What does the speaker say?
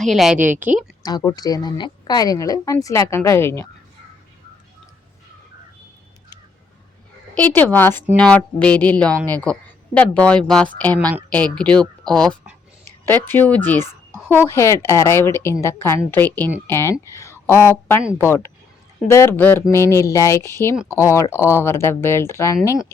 ഹിലാരിയോയ്ക്ക് ആ കുട്ടിയെ തന്നെ കാര്യങ്ങൾ മനസ്സിലാക്കാൻ കഴിഞ്ഞു. It was not very long ago. The boy was among a group of refugees who had arrived in the country in an open boat. There were many like him all over the world running.